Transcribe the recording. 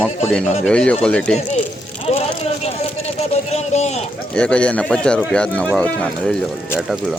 મગફળીનો જોઈ low quality. 1050 રૂપિયા આજનો ભાવ છે આનો. જોઈ લો ક્વોલિટી, આ ઢગલો.